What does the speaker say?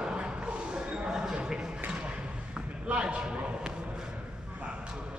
烂球。